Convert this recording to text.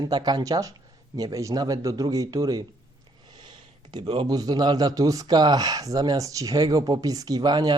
Kanciarz nie wejść nawet do drugiej tury. Gdyby obóz Donalda Tuska zamiast cichego popiskiwania